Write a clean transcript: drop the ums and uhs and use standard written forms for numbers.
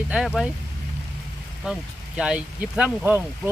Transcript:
แอไป ต้องใจยิบซ้ำของโปร